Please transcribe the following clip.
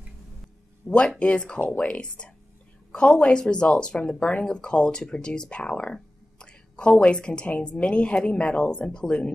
What is coal waste? Coal waste results from the burning of coal to produce power. Coal waste contains many heavy metals and pollutants.